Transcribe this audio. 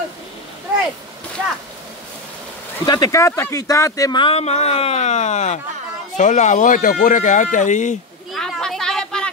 3, ya. Quítate, Cata, quítate, mamá. Solo a vos te ocurre quedarte ahí. Ah, para.